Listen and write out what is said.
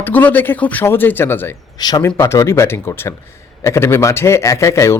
শটগুলো দেখে খুব সহজেই চেনা যায়। শামীম পাটোয়ারি ব্যাটিং করছেন। একাডেমি মাঠে একা একাই।